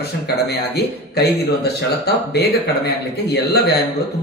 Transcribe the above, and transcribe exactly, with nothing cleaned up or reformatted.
ಕಡಿಮೆ ಆಗಿ ಕೈಗಿರುವಂತಹ ಸೆಳೆತ ಬೇಗ ಕಡಿಮೆ ಆಗ್ಲಿಕ್ಕೆ ಎಲ್ಲ ವ್ಯಾಯಾಮಗಳು.